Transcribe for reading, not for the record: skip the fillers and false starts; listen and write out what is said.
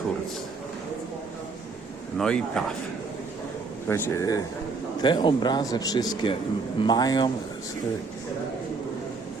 Kurz. No i Paw. Słuchajcie, te obrazy wszystkie mają.